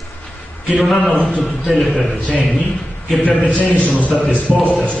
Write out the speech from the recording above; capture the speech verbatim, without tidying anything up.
che non hanno avuto tutele per decenni, che per decenni sono state esposte a